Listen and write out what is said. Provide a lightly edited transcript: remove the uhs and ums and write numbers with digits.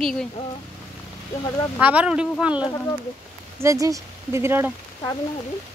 কি কই? আবার উডিবো ফানলার। যাই, যাই, দিদির ওডে।